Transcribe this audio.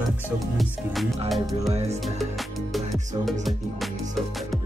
Black soap on my skin. I realized that black soap is like the only soap that